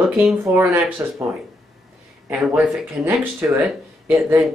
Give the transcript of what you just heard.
Looking for an access point. And if it connects to it, it then